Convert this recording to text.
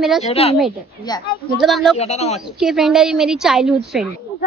मेरा स्कूलमेट है, मतलब हम लोग के फ्रेंड है, ये मेरी चाइल्डहुड फ्रेंड।